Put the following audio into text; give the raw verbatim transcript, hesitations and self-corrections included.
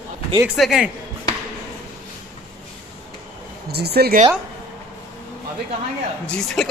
एक सेकेंड, जीसेल गया? अभी कहाँ गया? जीसेल।